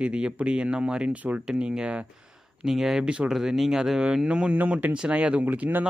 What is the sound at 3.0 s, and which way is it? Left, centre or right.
Speech, right.